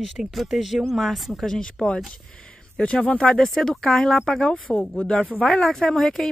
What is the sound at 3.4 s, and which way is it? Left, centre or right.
Speech, centre.